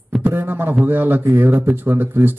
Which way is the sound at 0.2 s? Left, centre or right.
Right.